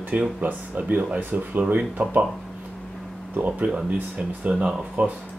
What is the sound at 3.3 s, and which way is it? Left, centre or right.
Speech, right.